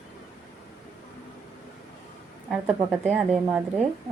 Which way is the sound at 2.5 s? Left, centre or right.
Centre.